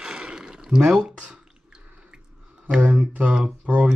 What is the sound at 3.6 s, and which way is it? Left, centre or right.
Speech, right.